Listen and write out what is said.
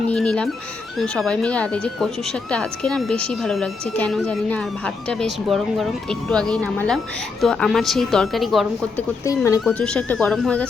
নিয়ে নিলাম সবাই মিলে। আর এই যে কচুর শাকটা আজকে না বেশি ভালো লাগছে, কেন জানি না। আর ভাতটা বেশ গরম গরম একটু আগেই নামালাম। তো আমার সেই তরকারি গরম করতে করতেই মানে কচুর শাকটা গরম হয়ে গেছে।